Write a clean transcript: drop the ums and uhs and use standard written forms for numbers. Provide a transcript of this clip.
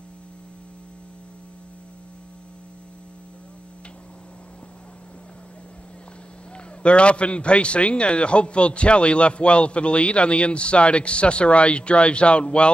They're off and pacing. Hopeful Telly left well for the lead. On the inside, Accessorize drives out well.